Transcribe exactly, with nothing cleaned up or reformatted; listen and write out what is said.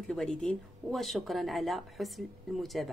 الوالدين، وشكرا على حسن المتابعة.